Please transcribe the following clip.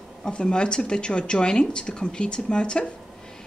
of the motif that you are joining to the completed motif.